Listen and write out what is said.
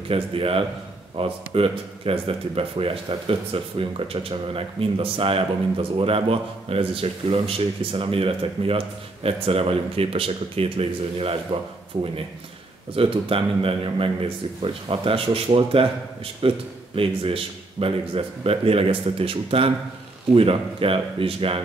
Kezdi el az 5 kezdeti befújást, tehát 5-ször fújunk a csecsemőnek mind a szájába, mind az orrába, mert ez is egy különbség, hiszen a méretek miatt egyszerre vagyunk képesek a két légzőnyílásba fújni. Az 5 után mindannyian megnézzük, hogy hatásos volt-e, és 5 légzés lélegeztetés után újra kell vizsgálni.